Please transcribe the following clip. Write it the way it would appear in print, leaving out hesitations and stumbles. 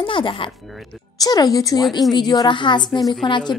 ندهد. چرا یوتیوب این ویدیو را حذف نمی کند که؟